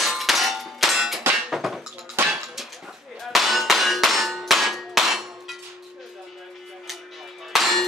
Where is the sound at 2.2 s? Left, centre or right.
Right.